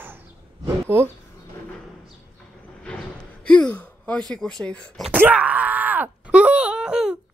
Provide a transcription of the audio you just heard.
Huh? Phew, I think we're safe. Ah!